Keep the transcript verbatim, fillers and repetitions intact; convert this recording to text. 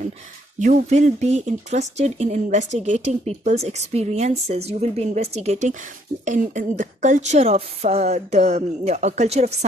You will be interested in investigating people's experiences. You will be investigating in, in the culture of uh, the uh, culture of.